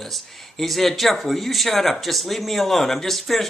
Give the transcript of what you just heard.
He said, Jeff, will you shut up? Just leave me alone. I'm just finishing.